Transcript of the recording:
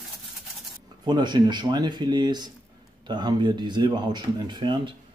Wunderschöne Schweinefilets. Da haben wir die Silberhaut schon entfernt.